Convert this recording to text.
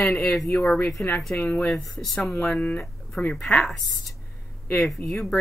And if you are reconnecting with someone from your past, if you